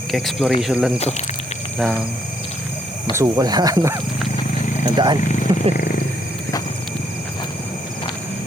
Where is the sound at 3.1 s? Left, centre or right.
Centre.